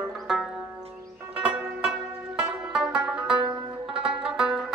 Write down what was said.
(no speech)